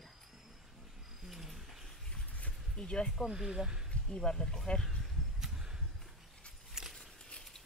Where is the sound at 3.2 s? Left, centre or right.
Centre.